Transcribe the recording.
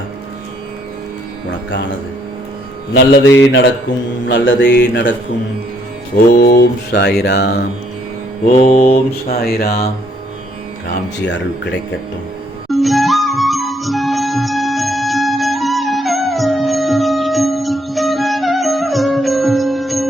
உனக்கானது. நல்லதே நடக்கும், நல்லதே நடக்கும். ஓம் சாய்ராம், ஓம் சாய்ராம். ராம்ஜி அருள் கிடைக்கட்டும்.